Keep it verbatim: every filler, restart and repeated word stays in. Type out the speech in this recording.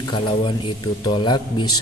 Kalawan itu tolak.